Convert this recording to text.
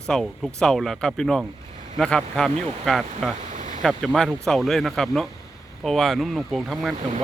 เช้าทุกเช้าล่ะครับพี่น้องนะครับถ้ามีโอกาสก็แทบจะมาทุกเช้าเลยนะครับเนาะเพราะว่าหนุ่มหนองโป่งทำงานกลาง